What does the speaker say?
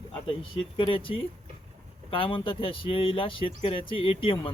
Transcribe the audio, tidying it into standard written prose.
आता ही शेतकऱ्याची काय म्हणतात, ह्या शेळीला शेतकऱ्याची ATM.